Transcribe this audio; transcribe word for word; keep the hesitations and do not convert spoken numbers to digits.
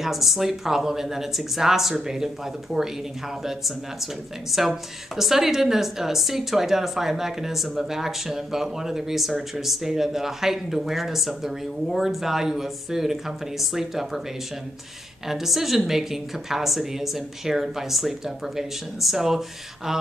Has a sleep problem, and then it's exacerbated by the poor eating habits and that sort of thing. So the study didn't uh, seek to identify a mechanism of action, but one of the researchers stated that a heightened awareness of the reward value of food accompanies sleep deprivation, and decision-making capacity is impaired by sleep deprivation. So um,